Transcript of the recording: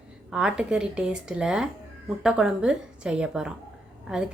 ஆட்டுக்கறி டேஸ்ட்டில் முட்டை குழம்பு செய்ய போகிறோம். அதுக்கு.